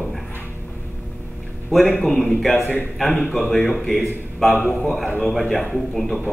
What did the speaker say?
Pueden comunicarse a mi correo, que es bawojo@yahoo.com.